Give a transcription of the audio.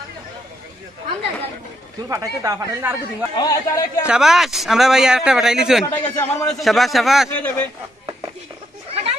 তুমি ফাটাইতে দাও, ফাটাইলে আর কি। সাবাস, আমরা ভাই আরেকটা ফাটাইলিছইন। সাবাস, সাবাস।